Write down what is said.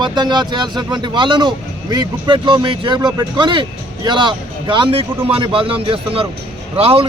బద్ధంగా చేయాల్సినటువంటి వాళ్ళను మీ గుప్పెట్లో, మీ జేబులో పెట్టుకొని ఇలా గాంధీ కుటుంబాన్ని బదనాం చేస్తున్నారు. రాహుల్.